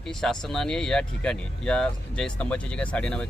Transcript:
की शासनाने या ठिकाणी या जयस्तंभाची जी काही 9.5.